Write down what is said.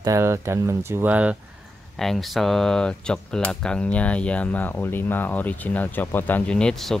Dan menjual engsel jok belakangnya Yamaha U5 original copotan unit.